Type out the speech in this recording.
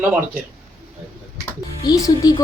ಮಾಡುತ್ತೇನೆ. ಈ ಸುದ್ದಿಗೋ.